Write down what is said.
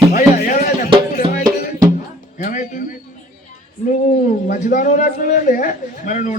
అయ్యా ఏమైంది? ఏమైతుంది? ఏమైతుంది? నువ్వు మంచిదాను ఉన్నట్లుంది. మరి నువ్వు.